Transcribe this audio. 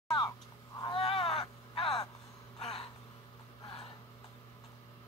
Out!